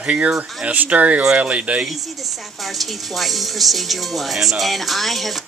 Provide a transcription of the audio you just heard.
Here and a stereo LED. Easy the sapphire teeth whitening procedure was, and I have.